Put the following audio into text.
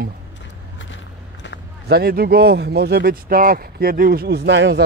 Za niedługo może być tak, kiedy już uznają za